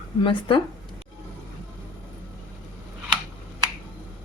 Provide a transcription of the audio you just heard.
मस्त.